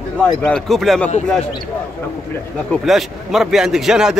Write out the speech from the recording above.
الله يبارك. couplé ما كوبلاش؟ ما كوبلاش. مربي عندك jeune هذا.